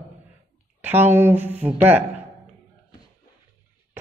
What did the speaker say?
贪污腐败。